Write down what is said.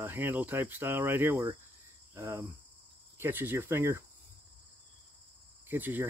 Handle type style right here where catches your finger, catches your